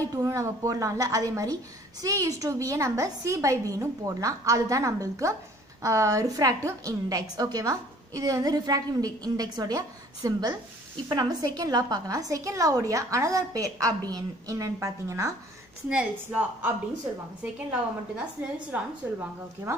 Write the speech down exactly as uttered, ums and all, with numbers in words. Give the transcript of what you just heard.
டூன்னு நம்ம போடலாம்ல, அதே மாதிரி C is to வியை நம்ம சி பை வின்னு போடலாம். அதுதான் நம்மளுக்கு ரிஃப்ராக்டிவ் இண்டெக்ஸ். ஓகேவா? இது வந்து ரிஃப்ராக்டிவ் இண்டெக்ஸோடைய சிம்பிள். இப்போ நம்ம செகண்ட் லா பார்க்கலாம். செகண்ட் லாவோடைய அனதர் பேர் அப்படி என்னன்னு பார்த்தீங்கன்னா ஸ்னெல்ஸ் லா அப்படின்னு சொல்லுவாங்க. செகண்ட் லாவை மட்டும்தான் ஸ்னெல்ஸ் லான்னு சொல்லுவாங்க. ஓகேவா?